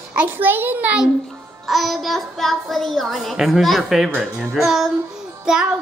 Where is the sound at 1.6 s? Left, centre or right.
Centre.